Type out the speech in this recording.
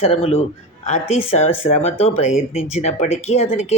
అతి శ్రమతో ప్రయత్నించినప్పటికీ అతనికి.